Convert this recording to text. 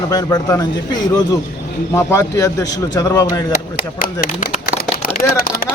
పైన పెడతానని చెప్పి ఈరోజు మా పార్టీ అధ్యక్షులు చంద్రబాబు నాయుడు గారు కూడా చెప్పడం జరిగింది. అదే రకంగా.